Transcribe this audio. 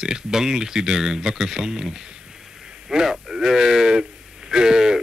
Echt bang? Ligt u daar wakker van? Of? Nou, de